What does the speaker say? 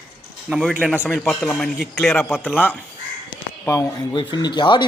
நம்ம வீட்டில் என்ன சமையல் பார்த்துடலாமா? இன்றைக்கி கிளியராக பார்த்துடலாம். பாவம் எங்கள் ஒய்ஃப் இன்றைக்கி ஆடி.